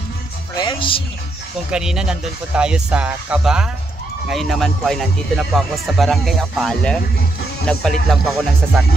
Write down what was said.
Fresh. Kung kanina nandun po tayo sa Kaba, ngayon naman po ay nandito na po ako sa Barangay Apalem. Nagpalit lang po ako ng sasakyan.